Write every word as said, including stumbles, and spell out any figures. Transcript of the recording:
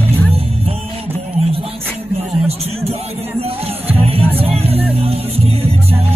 Four boys, lots of noise, two car garage.